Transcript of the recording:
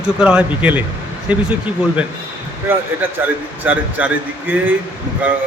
পুজো করা হয় বিকেলে, সে বিষয়ে কি বলবেন? এটা চারিদিকেই।